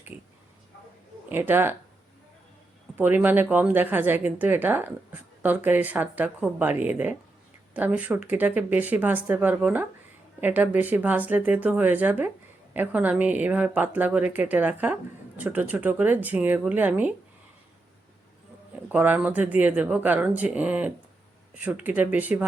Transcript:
এটা পরিমাণে কম দেখা যায়, কিন্তু এটা তরকারির স্বাদটা খুব বাড়িয়ে দেয়। তো আমি শুটকিটাকে বেশি ভাজতে পারবো না, এটা বেশি ভাজলে তেতো হয়ে যাবে। এখন আমি এভাবে পাতলা করে কেটে রাখা ছোট ছোট করে ঝিঙেগুলি আমি কড়ার মধ্যে দিয়ে দেব, কারণ শুটকিটা বেশি।